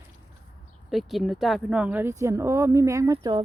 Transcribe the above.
ได้กินแล้วจ้าพี่น้อง ลาดิเซียน โอ้ มีแมงมาจอ